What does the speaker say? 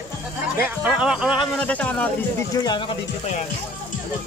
Hawakan mo na ba sa ano, video yan, naka-video pa yan.